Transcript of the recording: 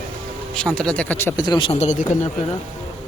শান্তাটা দেখাচ্ছি আপনাদেরকে, আমি শান্তাটা দেখেন আপনারা।